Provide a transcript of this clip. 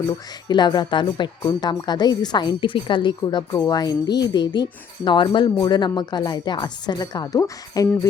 ఇలా వ్రతాలు పెట్టుకుంటాం కదా! ఇది సైంటిఫికల్లీ కూడా ప్రూవ్ అయింది. ఇదేది నార్మల్ మూఢనమ్మకాలు అయితే అస్సలు కాదు. అండ్.